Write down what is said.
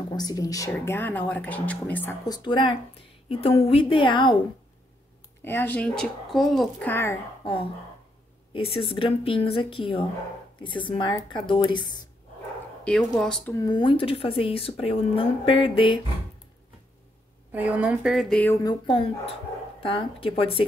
Consiga enxergar na hora que a gente começar a costurar. Então, o ideal é a gente colocar, ó, esses grampinhos aqui, ó, esses marcadores. Eu gosto muito de fazer isso pra eu não perder o meu ponto, tá? Porque pode ser